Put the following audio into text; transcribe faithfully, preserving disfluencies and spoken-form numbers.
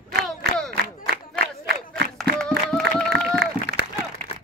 Forward! Faster, faster!